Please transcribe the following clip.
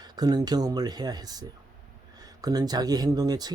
그는 경험을 해야 했어요. 그는 자기 행동에